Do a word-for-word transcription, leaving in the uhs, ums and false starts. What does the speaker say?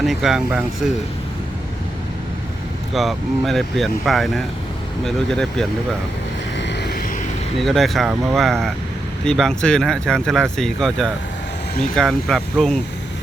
นีกลางบางซื่อ ก็ไม่ได้เปลี่ยนป้ายนะฮะไม่รู้จะได้เปลี่ยนหรือเปล่า นี่ก็ได้ข่าวมาว่าที่บางซื่อนะฮะชานชาลาสี่ก็จะ มีการปรับปรุง